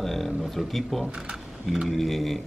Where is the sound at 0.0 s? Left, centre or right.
Centre.